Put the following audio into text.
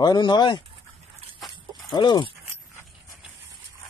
ถอยนุ่นถอย เอาเร็ว